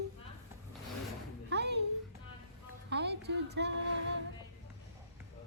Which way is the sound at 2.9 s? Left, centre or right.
Right.